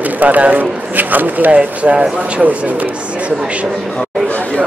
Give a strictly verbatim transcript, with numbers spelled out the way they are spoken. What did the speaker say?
But um, I'm glad I've chosen this solution.